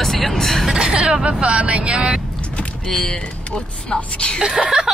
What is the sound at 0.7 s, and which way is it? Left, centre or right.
Speech, right.